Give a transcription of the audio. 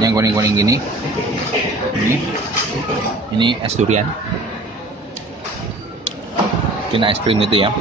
Yang kuning-kuning gini. Ini es durian. Bikin es krim gitu ya.